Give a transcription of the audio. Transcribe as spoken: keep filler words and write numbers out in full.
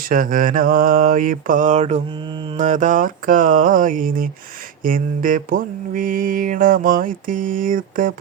ഷഹനായി പാടുന്നതാർക്കായി നീ എന്റെ പൊൻവീണമായി തീർത്ത.